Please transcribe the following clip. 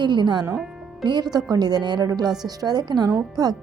ಇಲ್ಲಿ ನಾನು ನೀರು ತಗೊಂಡಿದ್ದೇನೆ 2 ಗ್ಲಾಸಷ್ಟು. ಅದಕ್ಕೆ ನಾನು ಉಪ್ಪು.